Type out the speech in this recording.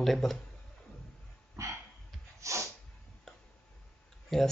Label. Yes.